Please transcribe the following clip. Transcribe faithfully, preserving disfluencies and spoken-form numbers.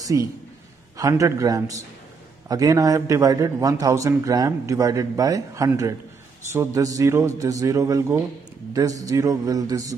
C, one hundred grams. Again I have divided one thousand gram divided by hundred. So this zero, this zero will go, this zero will this.